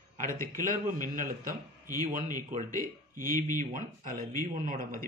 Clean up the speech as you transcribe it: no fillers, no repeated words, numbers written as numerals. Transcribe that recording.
அடுத்து கிளர்வு மின்னழுத்தம் E1 equal to EV1, அதில் V1ஓட மதிப்பு.